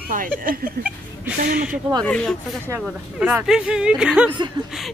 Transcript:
Ајде. И сега нема чоколада, ние ако сакаш јагода. Брат. Стефи вика.